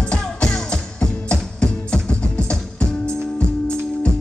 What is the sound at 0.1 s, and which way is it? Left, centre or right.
Music, left.